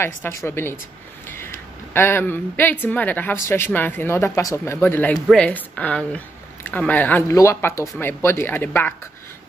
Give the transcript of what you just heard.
I start rubbing it. Bear it in mind that I have stretch marks in other parts of my body, like breast and lower part of my body at the back.